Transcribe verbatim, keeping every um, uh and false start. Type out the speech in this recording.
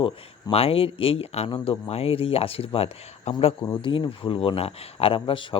মায়ের এই আনন্দ, মায়ের এই আশীর্বাদ আমরা কোনোদিন ভুলবো না। আর আমরা।